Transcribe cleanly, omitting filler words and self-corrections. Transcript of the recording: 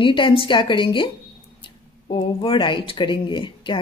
Times क्या करेंगे, overwrite करेंगे। क्या?